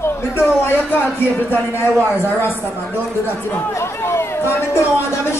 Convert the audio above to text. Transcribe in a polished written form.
Me don't want you call Capleton in our wars a Rasta man. Don't do that, you know. Because me don't want to be.